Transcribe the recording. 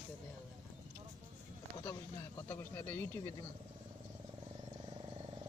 কথা কইস না, কথা কইস না, এটা ইউটিউবে দিব।